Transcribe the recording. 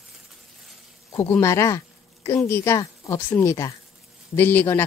고구마라 끈기가 없습니다. 늘리거나.